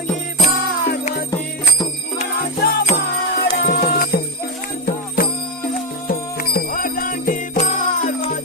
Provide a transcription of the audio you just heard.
Parvati.